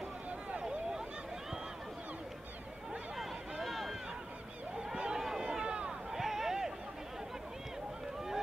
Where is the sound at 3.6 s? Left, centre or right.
Centre.